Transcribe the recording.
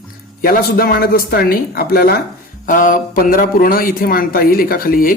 याला सुद्धा मांडत असताना आपल्याला 15 पूर्ण इथे मांडता येईल एका खाली एक.